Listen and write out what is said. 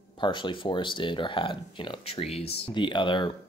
partially forested or had, you know, trees. The other